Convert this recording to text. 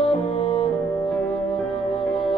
(no speech)